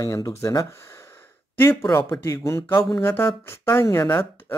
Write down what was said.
ཉན་དུག་ཟེར་ན། ཏེ་པྲོ་པར་ཊི་གུན་ཀ་གུན་ང་ཏང་ལྟ་ཉན་ན།